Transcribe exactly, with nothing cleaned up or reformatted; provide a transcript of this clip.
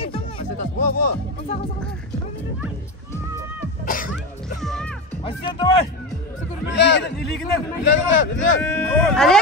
Во, во. Айсен, давай! Илигинен, Олег.